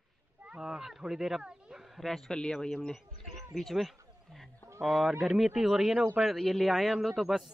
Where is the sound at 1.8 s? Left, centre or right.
Centre.